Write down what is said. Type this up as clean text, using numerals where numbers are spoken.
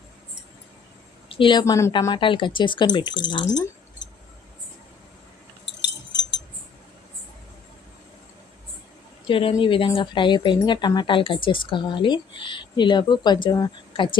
ఈలోపు మనం టమాటాలు కట్ చేసుకొని పెట్టుకుందాము. చూడండి, ఈ విధంగా ఫ్రై అయిపోయింది. టమాటాలు కట్ చేసుకోవాలి. ఈలోపు కొంచెం కట్.